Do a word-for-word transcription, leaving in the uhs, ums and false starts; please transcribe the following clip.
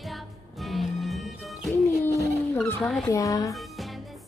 Hmm, ini bagus banget ya.